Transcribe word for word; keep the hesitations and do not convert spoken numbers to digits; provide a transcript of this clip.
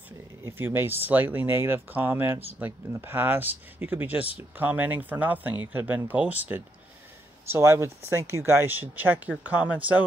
If you made slightly negative comments like in the past, you could be just commenting for nothing. You could have been ghosted. So I would think you guys should check your comments out.